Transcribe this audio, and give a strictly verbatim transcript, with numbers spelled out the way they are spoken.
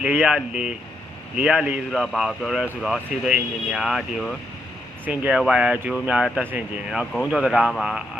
လေးရာ့လေး လေးရာ့လေးဆိုတော့ဘာကိုပြောလဲဆိုတော့ civil engineer ဒီကို single wire ကြိုးများတပ်ဆင်ခြင်းနော်ကုန်းကျော်တံတားမှာ။